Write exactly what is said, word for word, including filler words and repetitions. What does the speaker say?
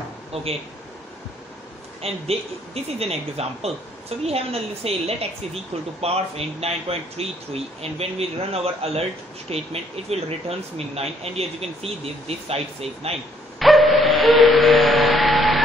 Okay, and they, this is an example. So we have, let's say, let x is equal to parseInt nine point three three, and when we run our alert statement, it will returns me nine, and as you can see, this, this side says nine. And, uh,